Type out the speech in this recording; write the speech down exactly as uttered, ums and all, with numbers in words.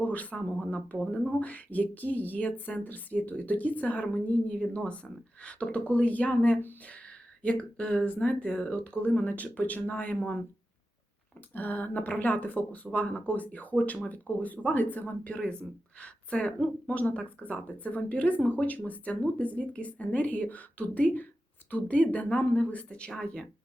Ж самого наповненого, який є центр світу. І тоді це гармонійні відносини. Тобто, коли я не, як, знаєте, от коли ми починаємо направляти фокус уваги на когось і хочемо від когось уваги, це вампіризм. Це, ну, можна так сказати, це вампіризм, ми хочемо стягнути звідкись енергію туди, туди, де нам не вистачає.